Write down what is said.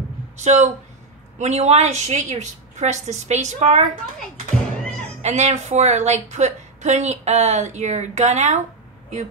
So when you want to shoot, you press the space bar, and then for like putting your gun out, you